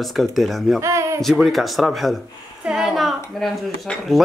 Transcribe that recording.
راسك ودي العام يلا نجيبوا لك 10 بحالها. حتى أنا. الله.